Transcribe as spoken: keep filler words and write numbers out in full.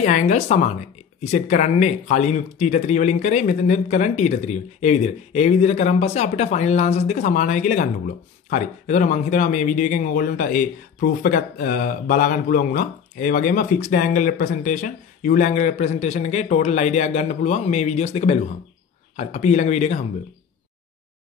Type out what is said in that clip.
Angle සමානයි. ඉසෙට් කරන්නේ කලින් තීටා තුන වලින් කරේ, මෙතනත් කරන්නේ තීටා තුන වලින්. ඒ විදිහට. ඒ විදිහට කරන් පස්සේ අපිට ෆයිනල් ආන්සර්ස් දෙක සමානයි කියලා ගන්න පුළුවන්. හරි. එතකොට මං හිතනවා මේ වීඩියෝ එකෙන් ඔයගොල්ලන්ට ඒ ප්‍රූෆ් එකත් බලා ගන්න පුළුවන් වුණා. ඒ වගේම fixed angle representation, Euler angle representation එකේ ටෝටල් අයිඩියා එකක් ගන්න පුළුවන් මේ වීඩියෝස් දෙක බැලුවහම. හරි. අපි ඊළඟ වීඩියෝ එක හම්බ වෙමු.